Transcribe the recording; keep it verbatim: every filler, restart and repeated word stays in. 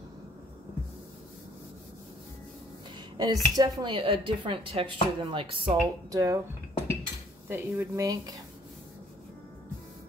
And it's definitely a different texture than like salt dough that you would make.